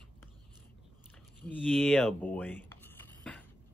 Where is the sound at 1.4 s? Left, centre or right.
Centre.